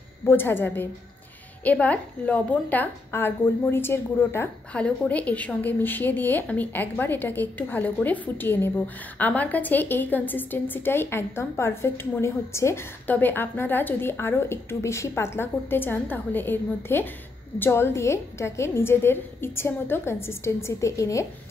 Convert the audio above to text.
বোঝা যাবে। এবার লবণটা আর গোলমরিচের গুঁড়োটা ভালো করে এর সঙ্গে মিশিয়ে দিয়ে আমি একবার এটাকে একটু ভালো করে ফুটিয়ে নেব। আমার কাছে এই কনসিস্টেন্সিটাই একদম পারফেক্ট মনে হচ্ছে, তবে আপনারা যদি আরও একটু বেশি পাতলা করতে চান তাহলে এর মধ্যে জল দিয়ে এটাকে নিজেদের ইচ্ছে মতো কনসিস্টেন্সিতে এনে